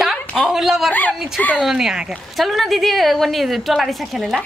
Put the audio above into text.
अहूँ लबर पन्नी छूटल नहीं अहाँके। चलू ना दीदी ओनी टोला दिशा खेलेला।